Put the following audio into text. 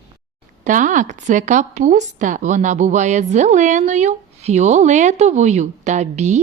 Так, це капуста. Вона буває зеленою, фіолетовою та білою.